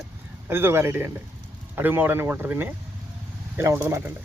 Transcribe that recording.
అది వెరైటీ అండి. అడుగు మామిడి అని ఉంటారు దీన్ని. ఇలా ఉంటుంది అన్నమాట అండి.